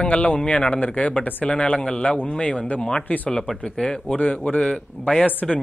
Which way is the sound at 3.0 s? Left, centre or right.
Left.